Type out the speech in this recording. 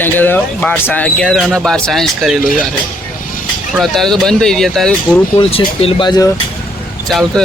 આગળ 12 11 અને 12 સાયન્સ કરેલું છે. પણ અત્યારે તો બંધ થઈ ગઈ. અત્યારે ગુરુકુળ છે પેલી બાજુ ચાલતો.